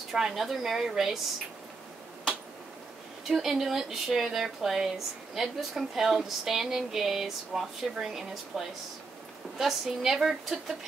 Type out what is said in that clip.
Try another merry race. Too indolent to share their plays, Ned was compelled to stand and gaze while shivering in his place. Thus he never took the